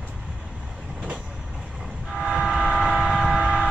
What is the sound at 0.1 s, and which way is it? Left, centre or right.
Vehicle, centre.